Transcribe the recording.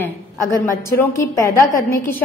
अगर मच्छरों की पैदा करने की।